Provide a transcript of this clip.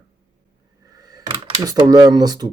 І вставляємо наступний.